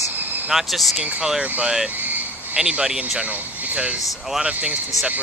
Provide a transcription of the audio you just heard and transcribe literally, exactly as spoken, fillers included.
Not just skin color, but anybody in general, because a lot of things can separate.